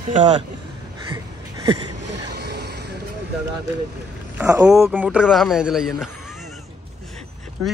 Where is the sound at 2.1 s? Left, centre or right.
Right.